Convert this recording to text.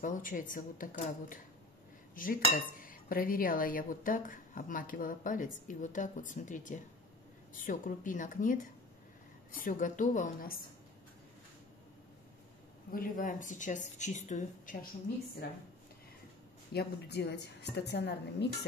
Получается вот такая вот жидкость. Проверяла я вот так, обмакивала палец. И вот так вот, смотрите, все, крупинок нет. Все готово у нас. Выливаем сейчас в чистую чашу миксера. Я буду делать стационарный миксер.